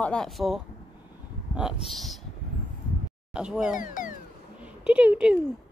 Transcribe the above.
Like that for? That's as well. Do do do.